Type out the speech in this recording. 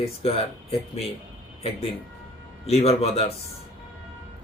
Square, Acme, একদিন liver brothers.